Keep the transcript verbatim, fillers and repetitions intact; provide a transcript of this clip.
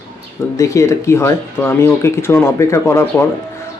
তো দেখি এটা কি হয়। তো আমি ওকে কিছুক্ষণ অপেক্ষা করার পর।